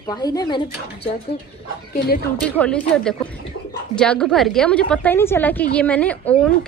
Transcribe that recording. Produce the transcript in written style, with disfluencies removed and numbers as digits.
भाई ने मैंने जग के लिए टूटी खोली थी और देखो जग भर गया, मुझे पता ही नहीं चला कि ये मैंने ऑन।